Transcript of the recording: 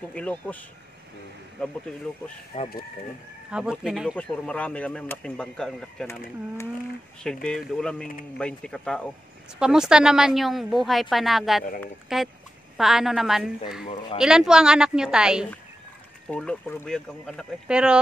Kung Ilocos. Abot yung Ilocos. Abot kayo. Abot Abot din Ilocos, puro marami kami, malaking bangka ang lakyan namin. Silbi, doon laming 20 katao. So, kamusta naman yung buhay panagat? Parang Kahit paano naman. Ilan po ang anak nyo, Tay? Pulo, puro buyag ang anak eh. Pero